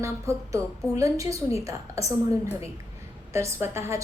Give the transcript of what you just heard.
फक्त पुलंची सुनीता असं म्हणून नव्हे, तर स्वतःच्या.